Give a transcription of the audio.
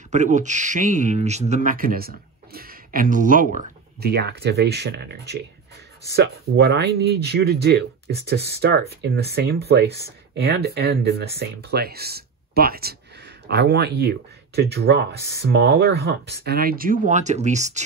But it will change the mechanism and lower the activation energy. So what I need you to do is to start in the same place and end in the same place. But I want you to draw smaller humps, and I do want at least